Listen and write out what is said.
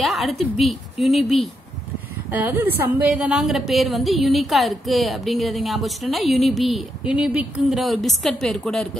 அடுத்து பி, யூனிபி. அதாவது இந்த சம்வேதனாங்கிற பேர் வந்து யூனிக்கா இருக்கு அப்படிங்கறத ஞாபகம் வச்சுட்டோம்னா யூனிபி, யூனிபிக்குங்கிற ஒரு பிஸ்கட் பேர் கூட இருக்கு.